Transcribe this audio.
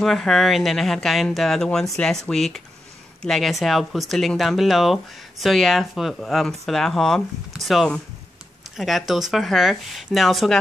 For her, and then I had gotten the other ones last week. Like I said, I'll post the link down below. So yeah, for that haul. So I got those for her. And I also got